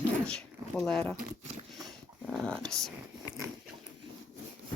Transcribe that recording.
Ой, холера. Зараз.